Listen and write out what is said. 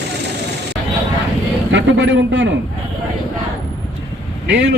కట్టుబడి ఉంటాను. నేను.